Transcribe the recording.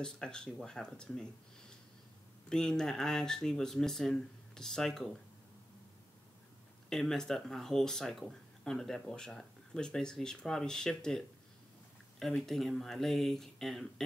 That's actually what happened to me. Being that I actually was missing the cycle, it messed up my whole cycle on the Depo shot, which basically probably shifted everything in my leg and